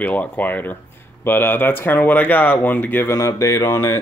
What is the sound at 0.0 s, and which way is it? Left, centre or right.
Speech, centre.